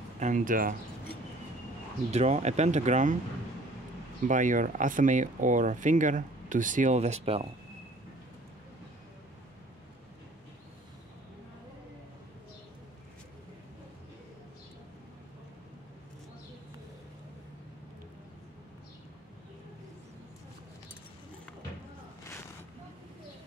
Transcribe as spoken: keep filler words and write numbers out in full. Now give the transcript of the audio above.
And uh, draw a pentagram by your athame or finger to seal the spell.